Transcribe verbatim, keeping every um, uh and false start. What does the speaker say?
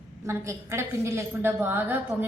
మనకి ఎక్కడ పిండి లేకుండా బాగా పొంగి.